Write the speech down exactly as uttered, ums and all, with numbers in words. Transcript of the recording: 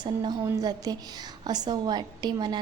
प्रसन्न होऊन जाते असं वाटते मनाला.